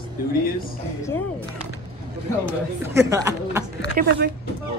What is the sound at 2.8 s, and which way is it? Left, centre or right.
Speech, centre.